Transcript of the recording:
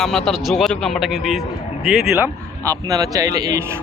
আমরা তার যোগাযোগ নাম্বারটা কিন্তু দিয়ে দিলাম, আপনারা চাইলে এই।